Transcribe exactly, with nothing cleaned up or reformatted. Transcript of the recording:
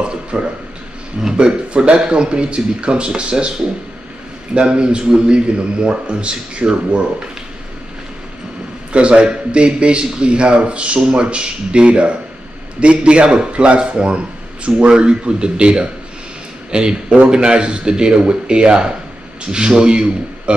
The product. But for that company to become successful, that means we live in a more unsecure world. Because like they basically have so much data. They they have a platform to where you put the data and it organizes the data with A I to show you.